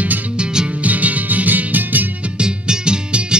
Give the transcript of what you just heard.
(no speech)